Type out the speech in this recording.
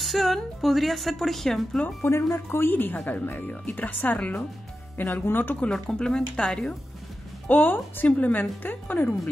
Opción podría ser, por ejemplo, poner un arco iris acá al medio y trazarlo en algún otro color complementario o simplemente poner un